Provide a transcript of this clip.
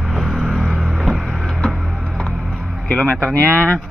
Kilometernya.